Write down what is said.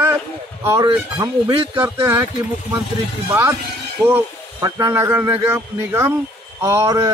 और हम उम्मीद करते हैं कि मुख्यमंत्री की बात को पटना नगर निगम और।